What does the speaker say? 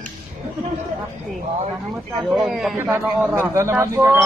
Acting. Ano mo Yun, kapitan ng orang. Ganda naman ni.